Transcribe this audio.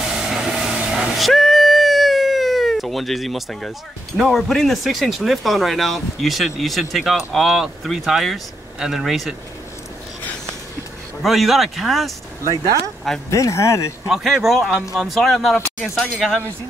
So 1JZ Mustang, guys. No, we're putting the 6-inch lift on right now. You should take out all 3 tires and then race it. Bro, you got a cast like that? I've been had it. Okay, bro. I'm sorry I'm not a fucking psychic. I haven't seen